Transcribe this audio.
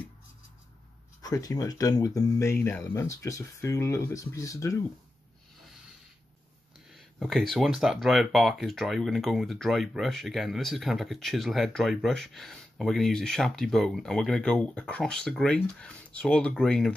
Pretty much done with the main elements, just a few little bits and pieces to do. Okay, so once that dried bark is dry, we're going to go in with the dry brush again, and this is kind of like a chisel head dry brush, and we're going to use a Ushabti bone, and we're going to go across the grain. So all the grain of